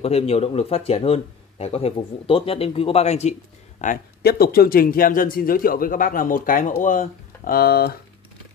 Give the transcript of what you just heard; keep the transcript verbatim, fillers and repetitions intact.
Có thêm nhiều động lực phát triển hơn để có thể phục vụ tốt nhất đến quý cô bác anh chị. Đấy. Tiếp tục chương trình thì em Dân xin giới thiệu với các bác là một cái mẫu uh,